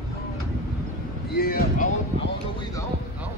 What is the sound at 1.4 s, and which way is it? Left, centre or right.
Boat, left.